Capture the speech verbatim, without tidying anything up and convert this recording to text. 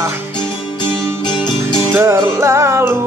Terlalu.